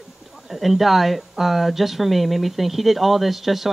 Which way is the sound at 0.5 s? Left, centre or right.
Centre.